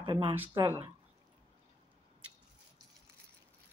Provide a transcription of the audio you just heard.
Pakai masker.